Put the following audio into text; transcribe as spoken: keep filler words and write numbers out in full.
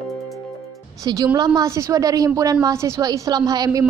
Sejumlah mahasiswa dari Himpunan Mahasiswa Islam H M I.